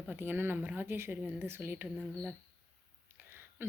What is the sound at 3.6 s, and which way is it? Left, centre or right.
Speech, right.